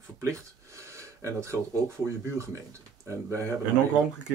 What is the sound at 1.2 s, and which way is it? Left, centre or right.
Speech, right.